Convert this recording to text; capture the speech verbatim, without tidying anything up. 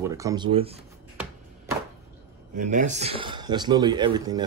What it comes with. And that's, that's literally everything.